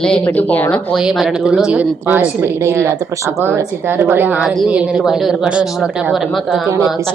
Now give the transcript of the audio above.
പെടുകയാണ്, മരണത്തിനും ജീവനത്തിനും ഇടയില്ലാത്ത പ്രശ്നത്തിലൂടെ. ഇതുപോലെ ആദ്യം വീട്ടിൽ ഭയങ്കര പ്രശ്നങ്ങളൊക്കെ ആകുന്നു. ഇതൊക്കെയാണ്.